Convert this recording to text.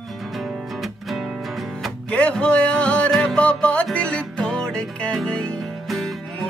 के होया रे बाबा दिल तोड़ के गई।